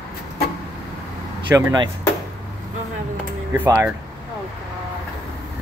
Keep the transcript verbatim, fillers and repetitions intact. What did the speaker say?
Show him your knife. I don't have it on me. You're fired. Oh, God.